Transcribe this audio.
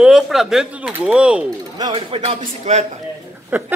Pra dentro do gol. Não, ele foi dar uma bicicleta.